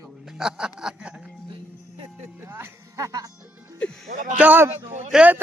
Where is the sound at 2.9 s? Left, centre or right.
Right.